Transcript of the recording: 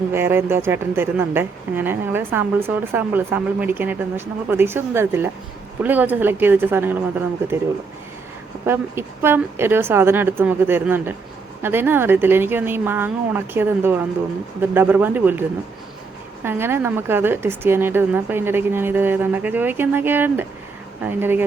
വേറെ എന്തോ ചേട്ടൻ തരുന്നുണ്ട്. അങ്ങനെ ഞങ്ങൾ സാമ്പിൾസോട് സാമ്പിൾ മേടിക്കാനായിട്ട് വന്നു. പക്ഷെ നമ്മൾ പ്രതീക്ഷ ഒന്നും തരത്തില്ല. പുള്ളി കുറച്ച് സെലക്ട് ചെയ്ത് വെച്ച സാധനങ്ങൾ മാത്രമേ നമുക്ക് തരുള്ളൂ. അപ്പം ഇപ്പം ഒരു സാധനം എടുത്ത് നമുക്ക് തരുന്നുണ്ട്. അതെന്നാ അറിയത്തില്ല, എനിക്ക് തോന്നുന്നു ഈ മാങ്ങ ഉണക്കിയത് എന്തോ ആണെന്ന് തോന്നുന്നു. അത് ഡബർ ബാൻഡ് പോലിരുന്നു. അങ്ങനെ നമുക്കത് ടെസ്റ്റ് ചെയ്യാനായിട്ട് തന്നു. അപ്പോൾ അതിന്റെ ഇടയ്ക്ക് ഞാനിത് ഏതാണ്ടൊക്കെ ചോദിക്കുന്നൊക്കെ ഉണ്ട്. അതിന്റെ ഇടയ്ക്ക്.